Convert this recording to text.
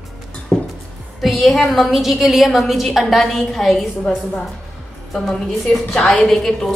तो ये है मम्मी जी के लिए। मम्मी जी अंडा नहीं खाएगी सुबह सुबह, तो मम्मी जी सिर्फ चाय दे के टोस्ट।